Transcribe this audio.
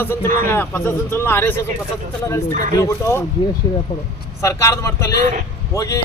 ಪಥಸಂಚಲನ RSS ಪಥಸಂಚಲನ ನಡೆಸ್ತೀನಿ ಅಂತ ಹೇಳ್ಬಿಟ್ಟು ಸರ್ಕಾರದ ಮಟ್ಟದಲ್ಲಿ ಹೋಗಿ.